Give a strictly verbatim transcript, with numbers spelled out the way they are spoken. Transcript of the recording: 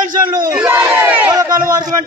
పెన్షన్లు.